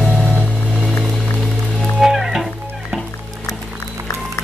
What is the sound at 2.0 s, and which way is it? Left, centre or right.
Music, centre.